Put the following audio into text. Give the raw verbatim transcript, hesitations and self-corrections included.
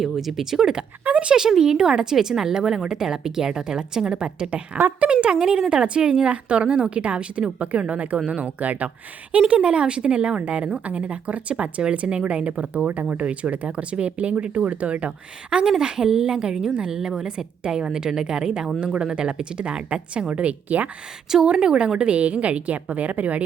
യോജിപ്പിച്ച് കൊടുക്കാം. അതിനുശേഷം വീണ്ടും അടച്ച് വെച്ച് നല്ലപോലെ അങ്ങോട്ട് തിളപ്പിക്കുക കേട്ടോ. തിളച്ചങ്ങോട്ട് പറ്റട്ടെ. പത്ത് മിനിറ്റ് അങ്ങനെ ഇരുന്ന് തിളച്ച് കഴിഞ്ഞാൽ തുറന്ന് നോക്കിയിട്ട് ആവശ്യത്തിന് ഉപ്പൊക്കെ ഉണ്ടോ എന്നൊക്കെ ഒന്ന് നോക്കുക കേട്ടോ. എനിക്ക് എന്തായാലും ആവശ്യത്തിനെല്ലാം ഉണ്ടായിരുന്നു. അങ്ങനെ ദാ കുറച്ച് പച്ച വെളിച്ചെണ്ണയും കൂടെ അതിന്റെ പുറത്തോട്ട് അങ്ങോട്ട് ഒഴിച്ചു കൊടുക്കുക. കുറച്ച് വേപ്പിലയും കൂടി ഇട്ട് കൊടുത്തു കേട്ടോ. അങ്ങനെ ദാ എല്ലാം കഴിഞ്ഞു, നല്ലപോലെ സെറ്റായി വന്നിട്ടുണ്ട് കറി. ദാ ഒന്നും കൂടെ ഒന്ന് തിളപ്പിച്ചിട്ട് ദാ അടച്ചങ്ങോട്ട് വെക്കുക. ചോറിന്റെ കൂടെ അങ്ങോട്ട് വേഗം കഴിക്കുക. അപ്പോൾ വേറെ പരിപാടി.